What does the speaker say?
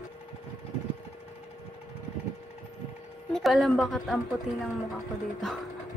Hindi ko alam bakit ang puti ng mukha ko dito.